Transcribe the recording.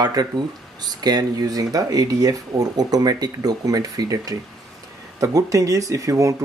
Harder to scan using the ADF or automatic document feeder tray. The good thing is, if you want to